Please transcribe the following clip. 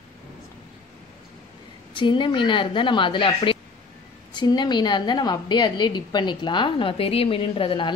சின்ன மீனாக இருந்தால் நம்ம அதில் அப்படியே, சின்ன மீனாக இருந்தால் நம்ம அப்படியே அதிலே டிப் பண்ணிக்கலாம். நம்ம பெரிய மீனுன்றதுனால.